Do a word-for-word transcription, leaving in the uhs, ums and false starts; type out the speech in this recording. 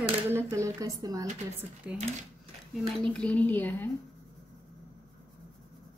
अलग अलग कलर का इस्तेमाल कर सकते हैं। ये मैंने ग्रीन लिया है।